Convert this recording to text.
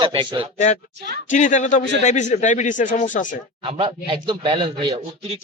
চিনি থাকলে তো অবশ্যই ডায়াবেটিসের সমস্যা আছে। আমরা একদম ব্যালেন্স ভাইয়া, অতিরিক্ত।